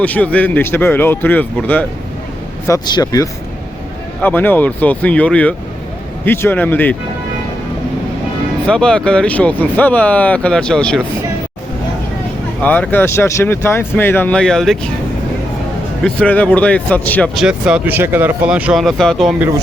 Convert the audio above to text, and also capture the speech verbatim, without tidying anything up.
Çalışıyoruz dedim de işte böyle oturuyoruz burada. Satış yapıyoruz. Ama ne olursa olsun yoruyor. Hiç önemli değil. Sabaha kadar iş olsun. Sabaha kadar çalışırız. Arkadaşlar, şimdi Times Meydanı'na geldik. Bir sürede buradayız, satış yapacağız. Saat üçe kadar falan. Şu anda saat on bir buçuk.